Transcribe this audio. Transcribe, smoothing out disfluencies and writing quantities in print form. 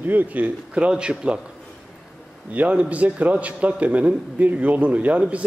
Diyor ki kral çıplak. Yani bize kral çıplak demenin bir yolunu, yani bize